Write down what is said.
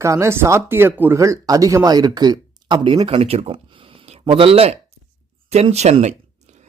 சாத்தியக்கூறுகள் அதிகமாக இருக்குது அப்படின்னு கணிச்சிருக்கோம். முதல்ல தென் சென்னை.